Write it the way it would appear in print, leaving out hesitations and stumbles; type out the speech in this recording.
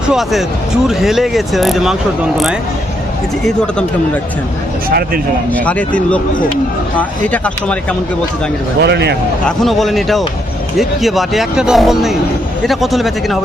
আছে, চুর হেলে গেছে ওই যে মাংসর যন্ত্রণায়। এই যে এই জোড়াটার দাম কেমন রাখছেন? 350 দাম। 3.5 লক্ষ। এটা কাস্টমারে কেমন কি বলছে জাহাঙ্গীর ভাই? বলেনি এখন। এখনো বলেন এটাও? এ কি বাটে একটা দাম বল নেই। এটা কত হলে বেচা কিনা হবে?